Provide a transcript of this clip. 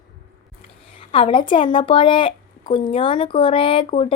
അവിടെ ചെന്നപ്പോഴേ കുഞ്ഞോന് കുറേ.